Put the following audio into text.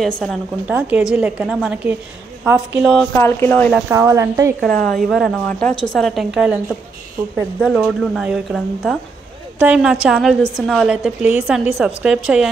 చేస్తారు అనుకుంటా. కేజీ లెక్కన మనకి half kilo, call kilo ఇలా కావాలంటే ఇక్కడ ఇవ్వరనమాట. చూసారా టెంకాయలు ఎంత పెద్ద లోడ్లు ఉన్నాయో ఇక్కడంతా. టైం నా ఛానల్ చూస్తున్న వాళ్ళైతే ప్లీజ్ అండి సబ్స్క్రైబ్ చేయండి.